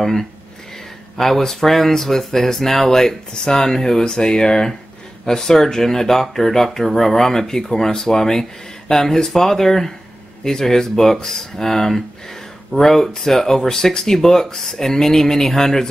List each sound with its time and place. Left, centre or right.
0.0 s speech: centre
4.0 s speech: left
5.2 s speech: centre